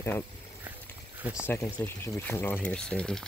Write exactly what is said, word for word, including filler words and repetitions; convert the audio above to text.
Yep. The second station should be turned on here soon.